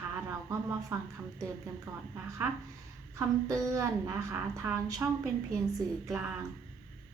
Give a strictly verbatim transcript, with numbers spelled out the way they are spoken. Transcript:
เราก็มาฟังคำเตือนกันก่อนนะคะ คำเตือนนะคะ ทางช่องเป็นเพียงสื่อกลาง